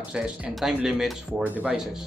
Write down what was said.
Access and time limits for devices.